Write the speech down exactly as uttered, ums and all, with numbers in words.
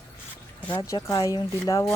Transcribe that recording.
Radya kayong dilawan.